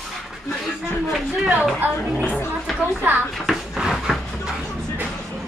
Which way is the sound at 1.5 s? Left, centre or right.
Right.